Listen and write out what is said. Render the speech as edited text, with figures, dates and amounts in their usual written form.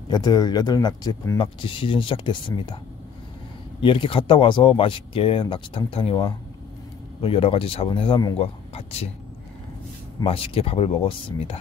여덟 낙지, 봄낙지 시즌 시작됐습니다. 이렇게 갔다 와서 맛있게 낙지탕탕이와 또 여러가지 잡은 해산물과 같이 맛있게 밥을 먹었습니다.